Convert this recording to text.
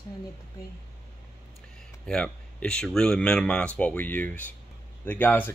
No need to pay. Yeah, it should really minimize what we use. The guys that